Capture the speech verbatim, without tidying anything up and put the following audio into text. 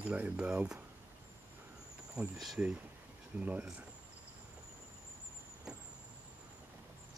Regulator valve. Hard to see. Some light on.